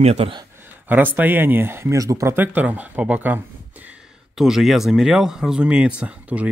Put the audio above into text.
Расстояние между протектором по бокам тоже я замерял, разумеется. Тоже.